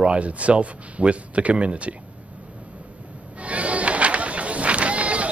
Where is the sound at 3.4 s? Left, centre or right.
Right.